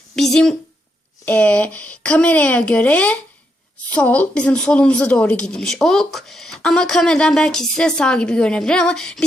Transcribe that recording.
Bizim kameraya göre sol, bizim solumuza doğru gitmiş ok. Ama kameradan belki size sağ gibi görünebilir ama.